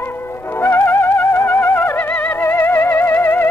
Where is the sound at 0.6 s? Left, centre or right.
Left.